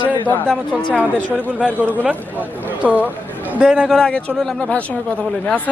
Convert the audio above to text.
দরদাম চলছে আমাদের শরীফুল ভাইয়ের গরুগুলোর। তো দেরি না করে আগে চলুন আমরা ভাইয়ের সঙ্গে কথা বলে নিই।